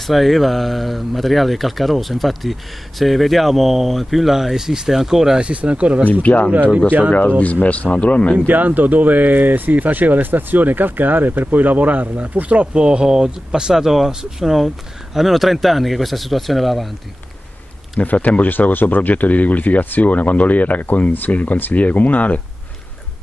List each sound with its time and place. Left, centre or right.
0.0 s speech: centre
5.4 s speech: right
6.2 s speech: left
8.5 s speech: right
12.7 s speech: right
13.0 s speech: centre
18.0 s speech: left
18.5 s speech: left